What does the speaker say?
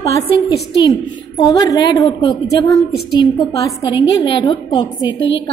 Passing steam over red hot coke, जब हम steam को पास करेंगे red hot Coke से, तो ये।